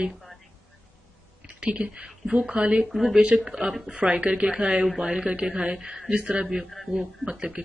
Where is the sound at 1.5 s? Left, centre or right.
Right.